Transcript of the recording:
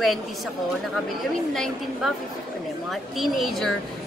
20s ako, nakabili. I mean, 19 ba? 15, hindi, mga teenager.